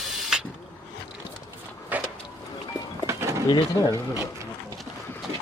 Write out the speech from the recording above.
Ehliyetini ver.